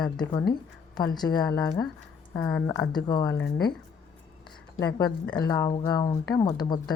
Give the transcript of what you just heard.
అద్దుకొని పలుచగా అలాగా అద్దుకోవాలండి. లేకపోతే లావుగా ఉంటే ముద్ద ముద్ద.